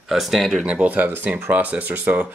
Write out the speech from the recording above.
standard, and they both have the same processor. So